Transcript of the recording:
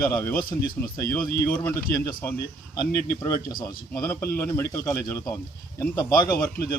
గారు ఆ వ్యవస్థను తీసుకుని వస్తే ఈరోజు ఈ గవర్నమెంట్ వచ్చి ఏం చేస్తూ ఉంది, అన్నింటినీ ప్రైవేట్ చేస్తూ ఉంది. మదనపల్లిలోనే మెడికల్ కాలేజ్ జరుగుతూ ఉంది. ఎంత బాగా వర్క్లు.